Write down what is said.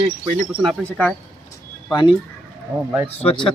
पहिलेपासून अपेक्षा काय? पाणी, स्वच्छ.